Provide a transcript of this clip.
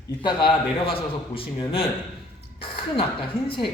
이따가 내려가셔서 보시면은 큰 아까 흰색.